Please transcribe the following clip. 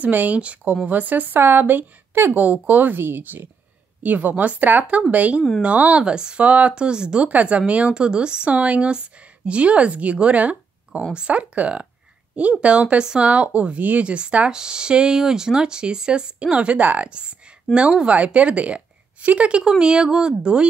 Infelizmente, como vocês sabem, pegou o Covid. E vou mostrar também novas fotos do casamento dos sonhos de Özge Goran com Serkan. Então, pessoal, o vídeo está cheio de notícias e novidades. Não vai perder. Fica aqui comigo do